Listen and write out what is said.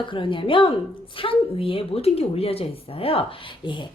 그러냐면 산 위에 모든 게 올려져 있어요. 예.